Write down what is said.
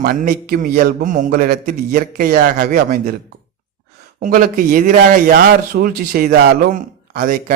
மன்னிக்கும் இயல்பும் உங்களிடத்தில் இயற்கையாகவே அமைந்திருக்கும். உங்களுக்கு எதிராக யார் சூழ்ச்சி செய்தாலும் அதை